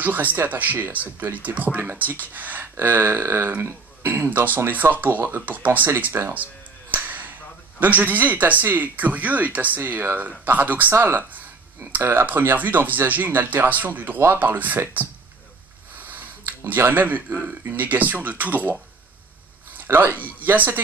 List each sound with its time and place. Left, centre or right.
0.0 s speech: right
6.9 s whip: right
7.8 s speech: right
16.0 s a sound: right
17.6 s speech: right
19.8 s speech: right